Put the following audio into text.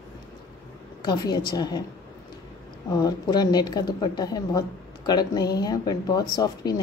काफ़ी अच्छा है और पूरा नेट का दुपट्टा है, बहुत कड़क नहीं है बट बहुत सॉफ्ट भी नहीं।